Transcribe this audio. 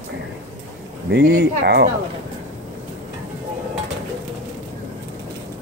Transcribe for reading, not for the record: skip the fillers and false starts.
Meow.